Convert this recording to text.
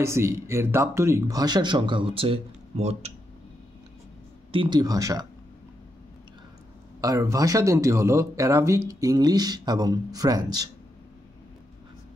এর দাপ্তরিক ভাষার সংখ্যা হচ্ছে মোট তিনটি ভাষা। আর ভাষা তিনটি হলো অ্যারাবিক, ইংলিশ এবং ফ্রেঞ্চ।